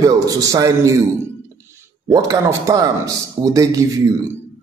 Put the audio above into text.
Label to sign you? What kind of terms would they give you?